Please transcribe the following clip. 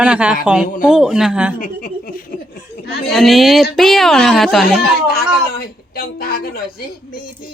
นะคะ ของปุ๊นะคะ อันนี้เปรี้ยวนะคะ ตอนนี้ จ้องตากันหน่อยจ้องตากันหน่อยสิ มีที่